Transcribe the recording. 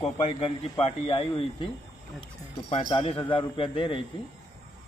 कोपागंज की पार्टी आई हुई थी। अच्छा। तो 45,000 रुपया दे रही थी।